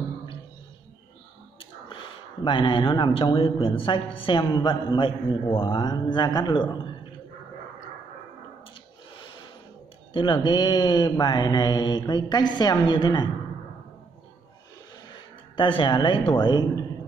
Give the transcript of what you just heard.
Bài này nó nằm trong cái quyển sách Xem vận mệnh của Gia Cát Lượng. Tức là cái bài này cái cách xem như thế này. Ta sẽ lấy tuổi.